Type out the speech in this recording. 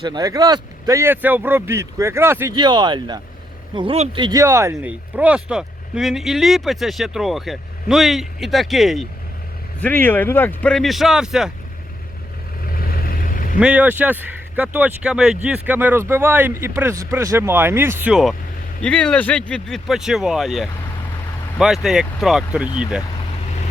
Якраз дається обробітку, якраз ідеальна. Ну, ґрунт ідеальний. Просто, ну, він і ліпиться ще трохи, ну і такий зрілий. Ну так перемішався. Ми його зараз каточками, дисками розбиваємо і прижимаємо, і все. І він лежить, відпочиває. Бачите, як трактор їде.